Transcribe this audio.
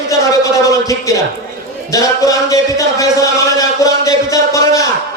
বিচার হবে, কথা বলেন ঠিক কিনা? যারা কোরআন দিয়ে বিচার ফয়সালা মানে না, কোরআন দিয়ে বিচার করে না,